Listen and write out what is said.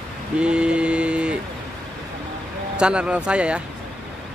Di channel saya ya.